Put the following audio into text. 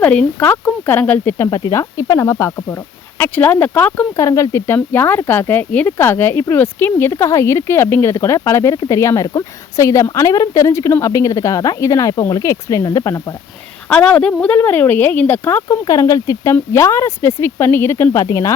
முதல்வரின் காக்கும் கரங்கள் திட்டம் பற்றி தான் இப்போ நம்ம பார்க்க போகிறோம். ஆக்சுவலாக இந்த காக்கும் கரங்கள் திட்டம் யாருக்காக, எதுக்காக, இப்படி ஒரு ஸ்கீம் எதுக்காக இருக்குது அப்படிங்கிறது கூட பல பேருக்கு தெரியாமல் இருக்கும். ஸோ இதை அனைவரும் தெரிஞ்சுக்கணும் அப்படிங்கிறதுக்காக தான் இதை நான் இப்போ உங்களுக்கு எக்ஸ்பிளைன் வந்து பண்ண போகிறேன். அதாவது முதல்வருடைய இந்த காக்கும் கரங்கள் திட்டம் யாரை ஸ்பெசிஃபிக் பண்ணி இருக்குன்னு பார்த்தீங்கன்னா,